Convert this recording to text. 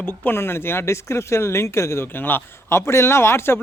Book பண்ணணும்னு நினச்சிங்கன்னா description link இருக்குது, ஓகேங்களா? அப்படி இல்லைனா வாட்ஸ்அப்பில்.